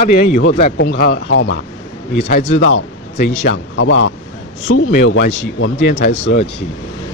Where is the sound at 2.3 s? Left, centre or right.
Left.